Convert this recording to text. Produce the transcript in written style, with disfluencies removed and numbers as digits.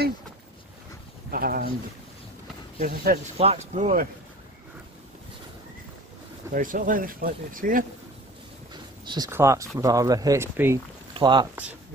And as I said, it's Clark's Brewery. Very certainly this place here. This is Clark's Brewery, HB Clark's.